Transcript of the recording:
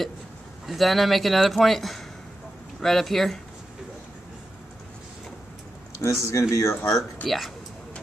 Then I make another point right up here. And this is going to be your arc? Yeah.